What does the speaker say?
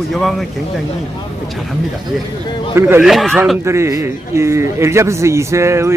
여왕은 굉장히 잘합니다. 예. 그러니까 영국 사람들이 이 엘리자베스 2세의